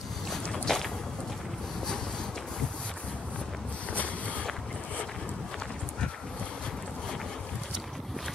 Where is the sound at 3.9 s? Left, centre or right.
Left.